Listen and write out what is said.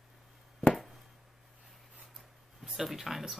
Still be trying this one.